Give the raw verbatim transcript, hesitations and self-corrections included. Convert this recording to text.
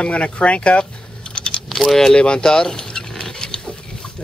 I'm going to crank up. Voy a levantar.